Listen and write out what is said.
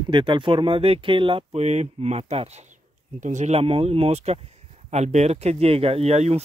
De tal forma de que la puede matar. Entonces la mosca, al ver que llega y hay un